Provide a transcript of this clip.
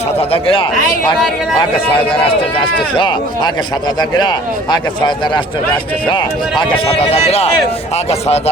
7000 গেরা, আগে 6800 800, আগে 7000 গেরা, আগে 6800 800, আগে 7000 গেরা, আগে 6000।